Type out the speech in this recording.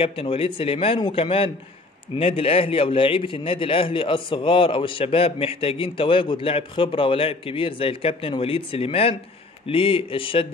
كابتن وليد سليمان. وكمان النادي الأهلي أو لاعيبه النادي الأهلي الصغار أو الشباب محتاجين تواجد لاعب خبره ولاعب كبير زي الكابتن وليد سليمان للشد.